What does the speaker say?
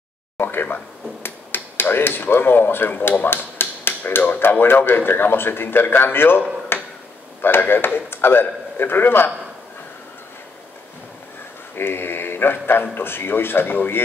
Esquema. ¿Está bien? Si podemos, vamos a hacer un poco más. Pero está bueno que tengamos este intercambio para que... A ver, el problema no es tanto si hoy salió bien.